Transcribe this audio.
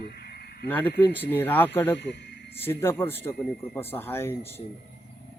నడిపించి నీ రాకడకు సిద్ధపరచుటకు నీ కృప సహాయం చేయండి.